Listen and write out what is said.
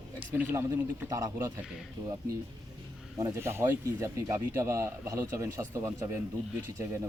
Experience হলো আমাদের মধ্যে একটু তাড়াহুড়া থাকে। তো আপনি মানে যেটা হয় কি যে আপনি গাভীটা বা ভালো চাবেন, স্বাস্থ্যবান চাবেন, দুধ বেশি চাবেন।